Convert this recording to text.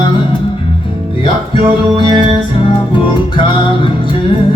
Jak piorunie zabłąkane.